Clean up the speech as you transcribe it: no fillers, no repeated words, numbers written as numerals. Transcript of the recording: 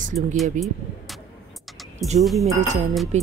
लूँगी अभी। जो भी मेरे चैनल पे।